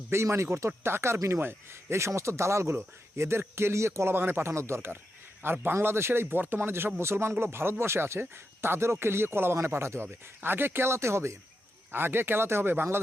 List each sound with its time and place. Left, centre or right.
0.1 s a man's voice: right
11.9 s a man's voice: right